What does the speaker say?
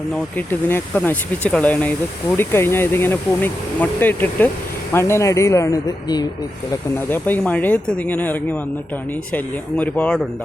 നോക്കിയിട്ട് ഇതിനെയൊക്കെ നശിപ്പിച്ച് കളയണം. ഇത് കൂടിക്കഴിഞ്ഞാൽ ഇതിങ്ങനെ ഭൂമി മുട്ടയിട്ടിട്ട് മണ്ണിനടിയിലാണിത് കിടക്കുന്നത്. അപ്പോൾ ഈ മഴയത്ത് ഇതിങ്ങനെ ഇറങ്ങി വന്നിട്ടാണ് ഈ ശല്യം അങ്ങ് ഒരുപാടുണ്ടാവും.